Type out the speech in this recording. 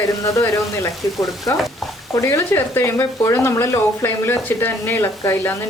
വരുന്നത് വരെ ഒന്ന് ഇളക്കി കൊടുക്കുക. പൊടികൾ ചേർത്ത് കഴിയുമ്പോൾ എപ്പോഴും നമ്മൾ ലോ ഫ്ലെയിമിൽ വെച്ചിട്ട് തന്നെ ഇളക്കുക, ഇല്ലാന്നുണ്ടെങ്കിൽ.